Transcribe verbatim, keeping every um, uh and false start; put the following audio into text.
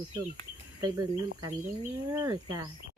ผู้ชมไปเบิ่งน้ำกันเด้อจ้า